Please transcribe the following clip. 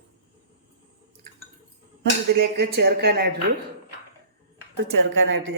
ഇതിലേക്ക് ചേർക്കാനായിട്ട്.